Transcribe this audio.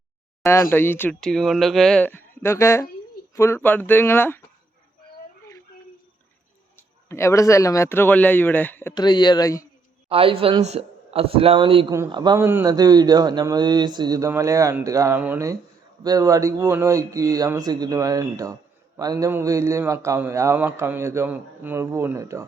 കേട്ടോ. ഈ ചുറ്റി കൊണ്ടൊക്കെ ഇതൊക്കെ ഫുൾ പടുത്തങ്ങളാ. എവിടെ സ്ഥലം? എത്ര കൊല്ലമായി ഇവിടെ? എത്ര ഇയറായി? ഹായ് ഫ്രണ്ട്സ്, അസ്സലാമു അലൈക്കും. അപ്പം ഇന്നത്തെ വീഡിയോ നമ്മൾ ശ്രീകൃഷ്ണമല കാണാൻ പോണ്. അപ്പോൾ ഏർവാടിക്ക് പോകുന്ന വഴിക്ക് നമ്മൾ ശ്രീകൃഷ്ണമല ഉണ്ടോ, മലന്റെ മുകളിൽ മക്കാമ്, ആ മക്കാമിലൊക്കെ നമ്മൾ പോകുന്നു കേട്ടോ.